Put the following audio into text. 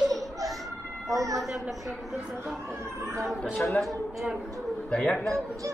خب ما 1 لک 60,000 سودا کردیم. در چند لک؟ در 1 لک. در 1 لک؟